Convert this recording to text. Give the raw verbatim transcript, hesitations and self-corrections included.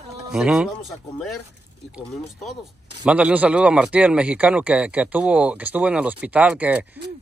Ujú. Vamos a comer y comimos todos. Mándale un saludo a Martín, el mexicano que, que, tuvo, que estuvo en el hospital, que.